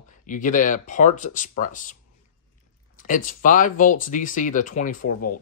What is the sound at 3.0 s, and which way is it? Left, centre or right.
Speech, left.